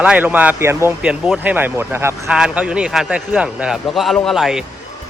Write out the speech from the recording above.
ไล่ลงมาเปลี่ยนวงเปลี่ยนบูชให้ใหม่หมดนะครับ คานเขาอยู่นี่คานใต้เครื่องนะครับ แล้วก็อารมณ์อะไร